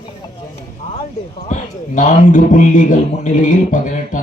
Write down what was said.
4 புள்ளிகள் முன்னிலையில் 18.